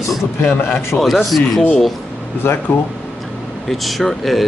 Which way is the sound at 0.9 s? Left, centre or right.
Left.